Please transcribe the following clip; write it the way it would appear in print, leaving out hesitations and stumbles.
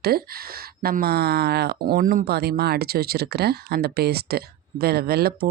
நம்ம ஒன்றும் பாதியுமாக அடித்து வச்சுருக்கிற அந்த பேஸ்ட்டு, வெள்ளைப்பூ.